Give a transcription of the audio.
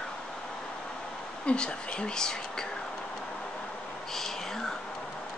You're a very sweet girl. Yeah.